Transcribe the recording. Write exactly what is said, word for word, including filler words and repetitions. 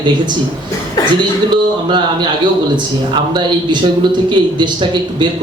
দেখেছি জিনিসগুলো আমরা, আমি আগেও বলেছি, আমরা এই বিষয়গুলো থেকে এই দেশটাকে একটু বের।